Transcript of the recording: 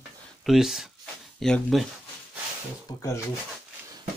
То есть, як би, сейчас покажу.